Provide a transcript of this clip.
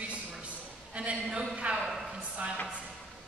Resource, and that no power can silence it.